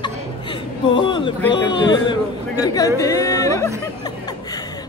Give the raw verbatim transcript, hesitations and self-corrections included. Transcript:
Bolo, bolo, brigadeiro.